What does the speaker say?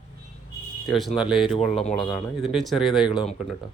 അത്യാവശ്യം നല്ല എരിവുള്ള മുളകാണ്. ഇതിന്റെ ചെറിയ തൈകൾ നമുക്കുണ്ട് കേട്ടോ.